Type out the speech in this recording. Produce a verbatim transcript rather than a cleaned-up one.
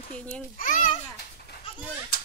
Thiên nhiên.